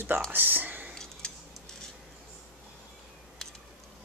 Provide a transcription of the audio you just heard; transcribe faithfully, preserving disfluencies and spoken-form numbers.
Boss.